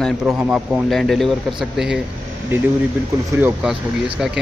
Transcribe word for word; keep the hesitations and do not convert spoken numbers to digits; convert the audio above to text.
Nine pro हम आपको online deliver कर सकते हैं। डिलीवरी बिल्कुल free of cost होगी। इसका।